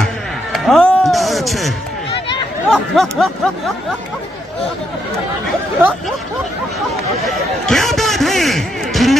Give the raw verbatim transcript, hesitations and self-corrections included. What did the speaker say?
बहुत अच्छे, क्या बात है।